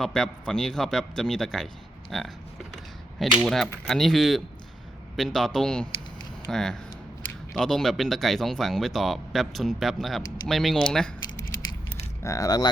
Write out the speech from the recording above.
แป๊บฝั่งนี้เข้าแป๊บจะมีตะไก่ ให้ดูนะครับ อันนี้คือ เป็นต่อตรง ต่อตรงแบบเป็นตะไก่สองฝั่งไปต่อแป๊บชนแป๊บนะครับ ไม่งงนะ หลัก